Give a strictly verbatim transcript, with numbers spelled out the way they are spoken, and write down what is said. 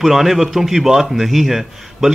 पुराने वक्तों की बात नहीं है, बल्कि।